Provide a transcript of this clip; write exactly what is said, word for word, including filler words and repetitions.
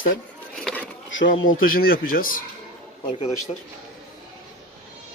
Şu an montajını yapacağız arkadaşlar.